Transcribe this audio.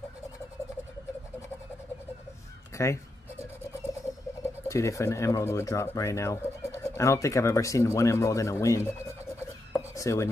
Okay. Dude, if an emerald would drop right now. I don't think I've ever seen one emerald in a win. So it would